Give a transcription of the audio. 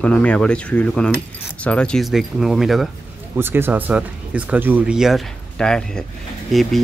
Economy, average fuel economy, सारा चीज़ देखने को मिलेगा। उसके साथ साथ इसका जो रियर टायर है ये भी।